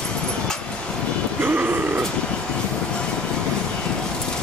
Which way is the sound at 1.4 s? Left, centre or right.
Right.